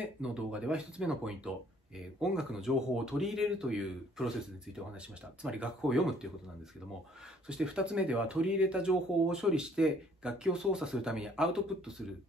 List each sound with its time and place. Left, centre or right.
0.0 s speech: centre
5.4 s speech: centre
7.4 s speech: centre